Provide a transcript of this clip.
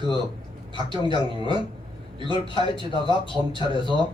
그 박 경장님은 이걸 파헤치다가 검찰에서.